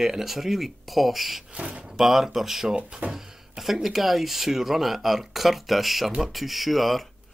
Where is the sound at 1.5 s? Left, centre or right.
Right.